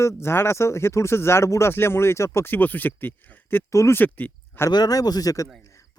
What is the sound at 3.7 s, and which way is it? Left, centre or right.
Speech, left.